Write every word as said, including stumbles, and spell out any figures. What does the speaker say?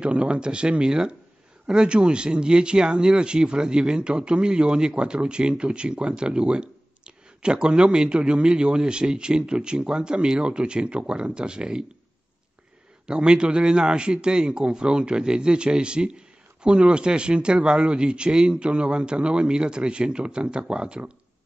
Novantaseimila raggiunse in dieci anni la cifra di ventotto milioni quattrocentocinquantaduemila, cioè con un aumento di un milione seicentocinquantamilaottocentoquarantasei. L'aumento delle nascite in confronto ai dei decessi fu nello stesso intervallo di centonovantanovemilattrecentottantaquattro.